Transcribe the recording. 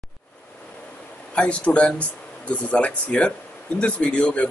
Hi students, this is Alex here. In this video, we are